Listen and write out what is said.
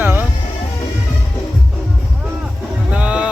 અને.